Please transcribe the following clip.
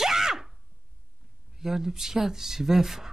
Για ανιψιά της η Βέφα.